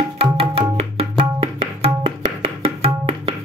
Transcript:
(no speech)